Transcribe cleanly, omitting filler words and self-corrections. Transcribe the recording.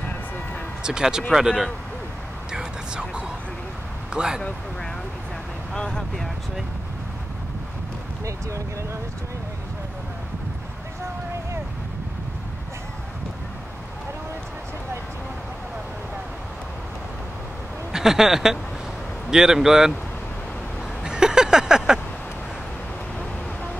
To catch a predator. Dude, that's so cool. Glenn. Go around, exactly. I'll help you, actually. Nate, do you want to get in on this joint or are you trying to go? There's not one right here. I don't want to touch it, but I do want to hook him up really badly. Get him, Glenn.